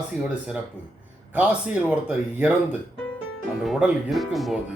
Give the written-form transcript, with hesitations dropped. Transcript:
காசியோட சிறப்பு. காசியில் ஒருத்தர் இறந்து அந்த உடல் இருக்கும்போது.